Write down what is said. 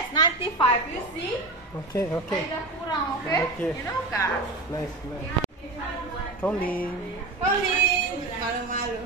95, you see? Okay. I dah kurang, okay? Okay. You know kah? Nice, nice. Calling. Calling. Malu-malu.